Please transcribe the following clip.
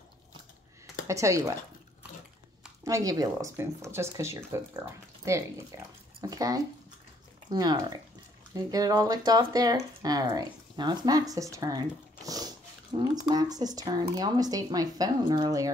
I tell you what, I give you a little spoonful just because you're a good girl. There you go. Okay? All right. You get it all licked off there? All right. Now it's Max's turn. It's Max's turn. He almost ate my phone earlier.